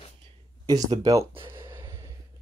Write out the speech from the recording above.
is the belt.